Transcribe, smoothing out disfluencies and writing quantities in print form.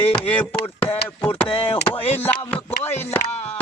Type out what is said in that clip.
পড়তে পড়তে হইলাম কইলা।